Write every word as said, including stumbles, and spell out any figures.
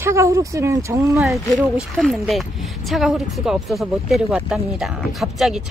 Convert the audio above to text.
차가 후룩스는 정말 데려오고 싶었는데 차가 후룩스가 없어서 못 데리고 왔답니다. 갑자기.